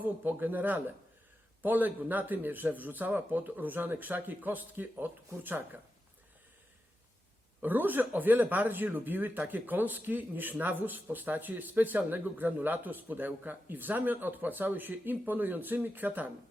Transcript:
Po generale. Poległ na tym, że wrzucała pod różane krzaki kostki od kurczaka. Róże o wiele bardziej lubiły takie kąski niż nawóz w postaci specjalnego granulatu z pudełka i w zamian odpłacały się imponującymi kwiatami.